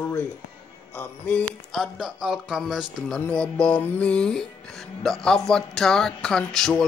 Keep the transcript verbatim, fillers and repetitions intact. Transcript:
Real. Uh, me at the Alchemist, them don't know about me. The Avatar control.